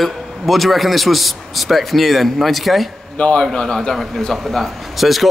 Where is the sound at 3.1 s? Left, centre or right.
Left.